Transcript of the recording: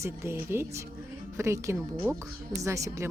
9, Фрекен Бок, засіб для